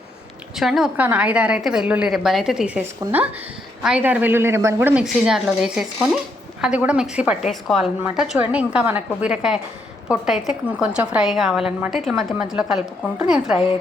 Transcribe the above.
చూడండి, ఒక 5-6 అయితే వెల్లుల్లి రెబ్బలు అయితే తీసేసుకున్నా. 5-6 వెల్లుల్లి రెబ్బలు కూడా మిక్సీ జార్లో వేసేసుకొని అది కూడా మిక్సీ పట్టేసుకోవాలన్నమాట. చూడండి, ఇంకా మనకు బీరకాయ పొట్టు అయితే కొంచెం ఫ్రై కావాలన్నమాట. ఇట్లా మధ్య మధ్యలో కలుపుకుంటూ నేను ఫ్రై.